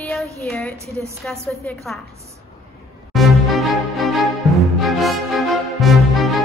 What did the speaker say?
Here to discuss with your class.